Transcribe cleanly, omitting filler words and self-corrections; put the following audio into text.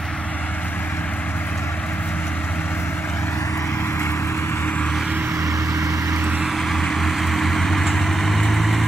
(no speech)